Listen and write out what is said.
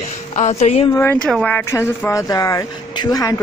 The inverter will transfer the 200.